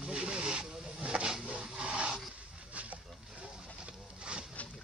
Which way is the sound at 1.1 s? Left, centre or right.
Right.